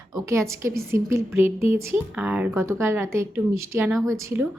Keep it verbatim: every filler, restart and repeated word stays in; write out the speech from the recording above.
ওকে আজকে আমি simple bread দিয়েছি, আর গতকাল রাতে একটু মিষ্টি আনা হয়েছিল।